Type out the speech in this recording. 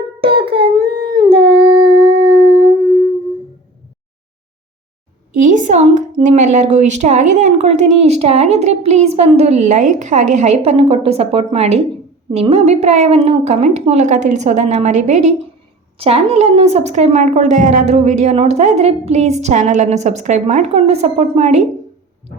ಪುಟ್ಟ ಕಂದ. ಈ ಸಾಂಗ್ ನಿಮ್ಮೆಲ್ಲರಿಗೂ ಇಷ್ಟ ಆಗಿದೆ ಅಂದ್ಕೊಳ್ತೀನಿ. ಇಷ್ಟ ಆಗಿದ್ರೆ ಪ್ಲೀಸ್ ಒಂದು ಲೈಕ್ ಹಾಗೆ ಹೈಪನ್ನು ಕೊಟ್ಟು ಸಪೋರ್ಟ್ ಮಾಡಿ. ನಿಮ್ಮ ಅಭಿಪ್ರಾಯವನ್ನು ಕಮೆಂಟ್ ಮೂಲಕ ತಿಳಿಸೋದನ್ನು ಮರಿಬೇಡಿ. ಚಾನಲನ್ನು ಸಬ್ಸ್ಕ್ರೈಬ್ ಮಾಡ್ಕೊಳ್ದೆ ಯಾರಾದರೂ ವಿಡಿಯೋ ನೋಡ್ತಾ ಇದ್ದರೆ ಪ್ಲೀಸ್ ಚಾನಲನ್ನು ಸಬ್ಸ್ಕ್ರೈಬ್ ಮಾಡಿಕೊಂಡು ಸಪೋರ್ಟ್ ಮಾಡಿ.